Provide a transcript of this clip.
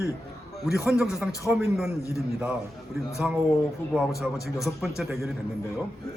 우리 헌정사상 처음 있는 일입니다. 우리 우상호 후보하고 저하고 지금 6번째 대결이 됐는데요.